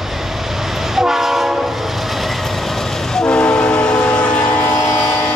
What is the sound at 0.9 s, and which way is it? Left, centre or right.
Train, centre.